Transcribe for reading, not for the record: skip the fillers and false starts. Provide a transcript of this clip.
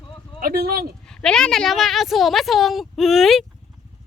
เอาดึงลง เวลานั้นแล้วว่าเอาโซ่มาส่งเฮ้ย